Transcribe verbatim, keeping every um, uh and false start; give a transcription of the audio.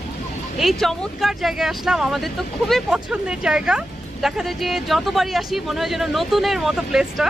এই চমৎকার জায়গায় আসলাম, আমাদের তো খুবই পছন্দের জায়গা। দেখা যায় যে যতবারই আসি মনে হয় যেন নতুনের মতো প্লেসটা।